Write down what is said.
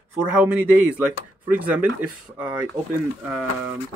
For how many days. Like, for example, if I open